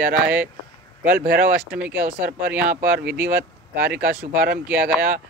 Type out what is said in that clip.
जा रहा है। कल भैरव अष्टमी के अवसर पर यहाँ पर विधिवत कार्य का शुभारंभ किया गया।